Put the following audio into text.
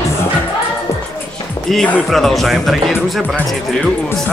И мы продолжаем, дорогие друзья, брать интервью у.